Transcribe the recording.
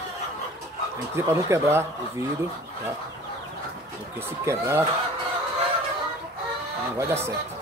A gente tira para não quebrar o vidro, tá? Porque se quebrar, não vai dar certo.